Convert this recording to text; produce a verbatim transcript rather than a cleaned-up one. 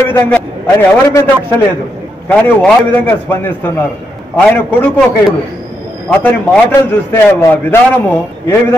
విధంగా ఆయన ఎవరి మీద కక్ష లేదు, కానీ వారి విధంగా స్పందిస్తున్నారు. ఆయన కొడుకు ఒక అతని మాటలు చూస్తే ఆ విధానము ఏ విధంగా.